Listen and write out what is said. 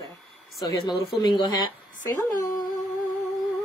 So here's my little flamingo hat. Say hello.